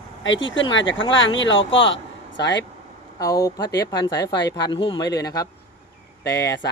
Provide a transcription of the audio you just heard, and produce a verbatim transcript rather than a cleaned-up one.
ไอ้ที่ขึ้นมาจากข้างล่างนี่เราก็สาย เอาผ้าเทปพันสายไฟพันหุ้มไว้เลยนะครับ แต่สาย